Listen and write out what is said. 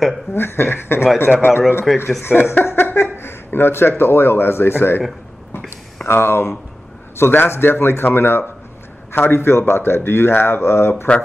You might tap out real quick just to... You know, check the oil, as they say. So that's definitely coming up. How do you feel about that? Do you have a preference?